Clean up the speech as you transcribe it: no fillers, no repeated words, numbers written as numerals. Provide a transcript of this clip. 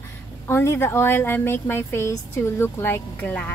Only the oil, I make my face to look like glass.